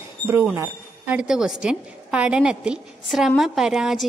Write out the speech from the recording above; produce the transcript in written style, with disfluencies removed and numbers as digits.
Bruner. അടുത്ത question, പഠനത്തിൽ ശ്രമപരാജയ.